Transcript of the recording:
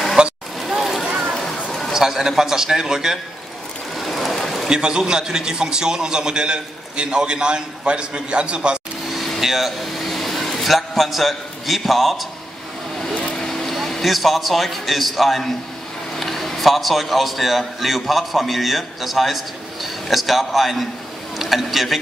Das heißt eine Panzerschnellbrücke. Wir versuchen natürlich die Funktion unserer Modelle den Originalen weitestmöglich anzupassen. Der Flakpanzer Gepard. Dieses Fahrzeug ist ein Fahrzeug aus der Leopard-Familie. Das heißt, es gab die